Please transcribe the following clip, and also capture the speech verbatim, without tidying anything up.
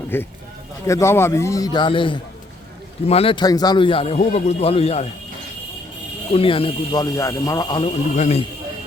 Okay ကဲသွားပါပြီဒါလည်းဒီမှာလည်းထိုင်စားလို့ရတယ်ဟိုဘက်ကိုသွားလို့ရတယ်ကိုနေရာနဲ့ကိုသွားလို့ရတယ်ဒီမှာတော့အားလုံးအလှူခံနေ။